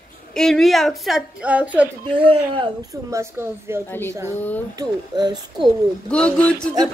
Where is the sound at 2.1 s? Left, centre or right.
Right.